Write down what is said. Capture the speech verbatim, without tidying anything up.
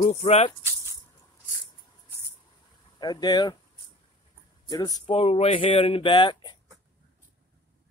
Roof rack right there. Little spoiler right here in the back.